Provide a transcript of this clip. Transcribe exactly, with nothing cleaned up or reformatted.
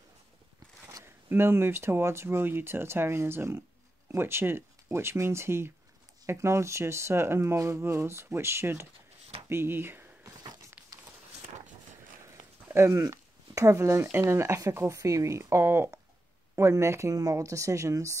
Mill moves towards rule utilitarianism, which is, which means he acknowledges certain moral rules which should be um, prevalent in an ethical theory or when making moral decisions.